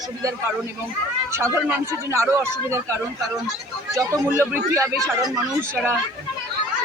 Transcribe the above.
অসুবিধার কারণ এবং সাধারণ মানুষের জন্য আরও অসুবিধার কারণ, কারণ যত মূল্য বৃদ্ধি হবে সাধারণ মানুষ যারা।